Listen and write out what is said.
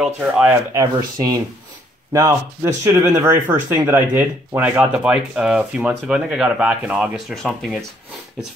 Filter I have ever seen. Now, this should have been the very first thing that I did when I got the bike a few months ago. I think I got it back in August or something. It's